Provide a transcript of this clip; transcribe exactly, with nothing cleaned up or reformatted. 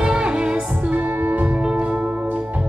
Eres tú.